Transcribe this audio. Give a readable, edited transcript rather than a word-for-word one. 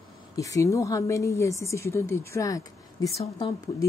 If you know how many years this issue don dey drag, the Sultan, the